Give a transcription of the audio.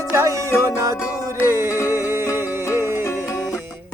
যাইও না দূরে।